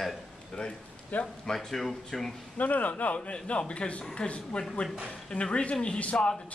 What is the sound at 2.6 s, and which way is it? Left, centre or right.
A man's voice, left.